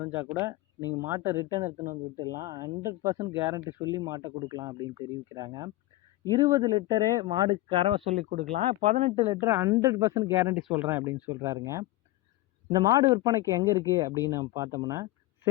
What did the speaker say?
முடிஞ்சால் கூட நீங்கள் மாட்டை ரிட்டர்ன் எடுத்துன்னு வந்து விட்டுடலாம். 100% கேரண்டி சொல்லி மாட்டை கொடுக்கலாம் அப்படின்னு தெரிவிக்கிறாங்க. 20 லிட்டரு மாடு கறவை சொல்லி கொடுக்கலாம். 18 லிட்டரு 100% கேரண்டி சொல்கிறேன் அப்படின்னு சொல்கிறாருங்க. இந்த மாடு விற்பனைக்கு எங்கே இருக்குது அப்படின்னு நம்ம பார்த்தோம்னா,